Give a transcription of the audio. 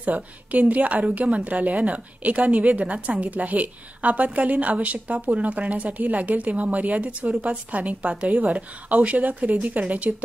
केंद्रीय आरोग्य मंत्रालयानं एका निवेदनात सांगितलं आहे. आपत्कालीन आवश्यकता पूर्ण करण्यासाठी लागेल तेव्हा मर्यादित स्वरूपात स्थानिक पातळीवर औषधं खरेदी करण्याची.